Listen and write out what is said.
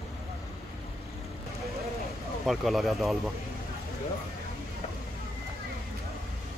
Parcă la Via d'Alba.